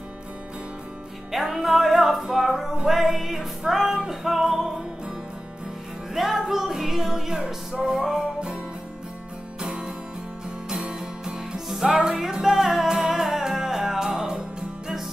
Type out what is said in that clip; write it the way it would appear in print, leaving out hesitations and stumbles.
And now you're far away from home. That will heal your soul. Sorry about this.